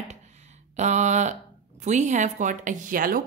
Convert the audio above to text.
We have got a yellow.